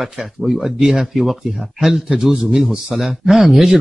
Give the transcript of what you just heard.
ويؤديها في وقتها، هل تجوز منه الصلاة؟ نعم، يجب.